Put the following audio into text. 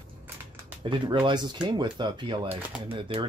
I didn't realize this came with PLA, and there it